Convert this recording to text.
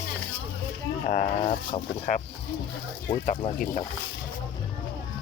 ครับ ขอบคุณครับ อุ้ยตับน่ากินจัง